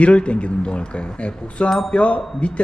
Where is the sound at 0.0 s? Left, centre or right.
Left.